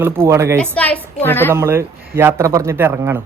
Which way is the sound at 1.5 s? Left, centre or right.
Centre.